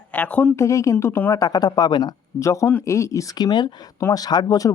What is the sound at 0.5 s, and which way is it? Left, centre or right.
Speech, left.